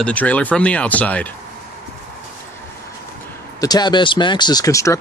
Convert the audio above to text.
The trailer from the outside. The Tab S Max is constructed.